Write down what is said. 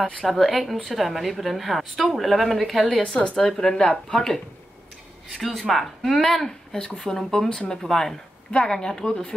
Slappet af. Nu sætter jeg mig lige på den her stol, eller hvad man vil kalde det. Jeg sidder stadig på den der potte. Skide smart. Men jeg skulle få nogle bumser med på vejen. Hver gang jeg har drukket,